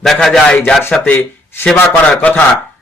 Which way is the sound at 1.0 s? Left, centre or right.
Left.